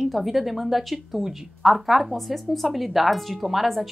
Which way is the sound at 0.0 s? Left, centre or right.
Centre.